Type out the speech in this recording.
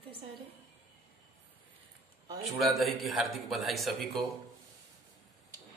सारे। चूड़ा दही की हार्दिक बधाई सभी को।